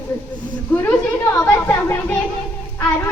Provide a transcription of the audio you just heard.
ગુરુજીનો અવાજ સાંભળીને.